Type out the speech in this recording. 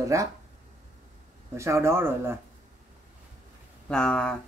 Grab. Rồi sau đó rồi là.